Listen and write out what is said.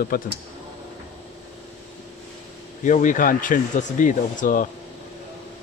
The button. Here we can change the speed of the.